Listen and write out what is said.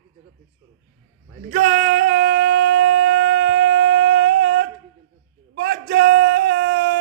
Guard! Baja!